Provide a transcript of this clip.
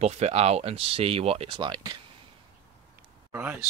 Buff it out and see what it's like. Right,